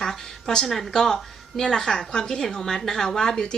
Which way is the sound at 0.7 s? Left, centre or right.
Centre.